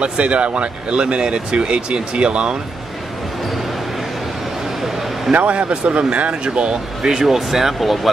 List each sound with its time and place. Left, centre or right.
0.0 s speech: right
5.3 s speech: right
7.0 s speech: centre